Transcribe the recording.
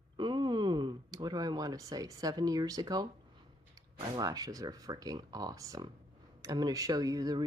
What do I want to say? 7 years ago? My lashes are freaking awesome. I'm going to show you the